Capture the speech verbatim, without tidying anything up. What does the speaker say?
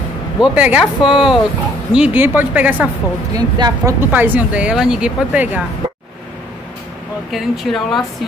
Vou pegar a foto. Ninguém pode pegar essa foto. A foto do paizinho dela, ninguém pode pegar. Ó, querendo tirar o lacinho.